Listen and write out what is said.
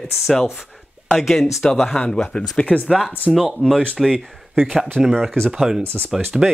Itself against other hand weapons, because that's not mostly who Captain America's opponents are supposed to be.